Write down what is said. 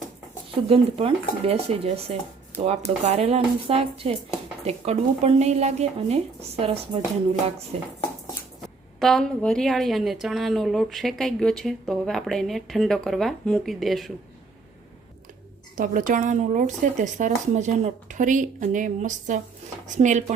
સુગંધ પણ બેસી જશે. તો આપણું કારેલાનું શાક છે તે કડવું પણ નહીં લાગે અને સરસ મજાનું લાગશે. તલ, વરિયાળી અને ચણાનો લોટ શેકાઈ ગયો છે, તો હવે આપણે એને ઠંડો કરવા મૂકી દેશું. તો આપણો ચણાનો લોટ છે તે સરસ મજાનો ઠરી અને મસ્ત સ્મેલ પણ.